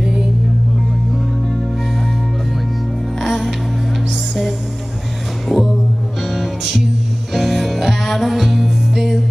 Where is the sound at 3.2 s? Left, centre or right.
Centre.